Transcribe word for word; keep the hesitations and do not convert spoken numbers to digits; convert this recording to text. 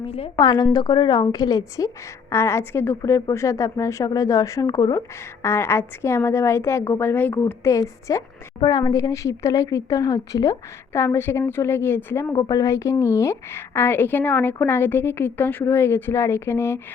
মিলে আনন্দ করে রং খেলেছি। আর আজকে দুপুরের প্রসাদ আপনারা সকলে দর্শন করুন। আর আজকে আমাদের বাড়িতে এক গোপাল ভাই ঘুরতে এসছে। তারপর আমাদের এখানে শিবতলায় কীর্তন হচ্ছিল, তো আমরা সেখানে চলে গিয়েছিলাম গোপাল ভাইকে নিয়ে। আর এখানে অনেকক্ষণ আগে থেকে কীর্তন শুরু হয়ে গেছিলো। আর এখানে।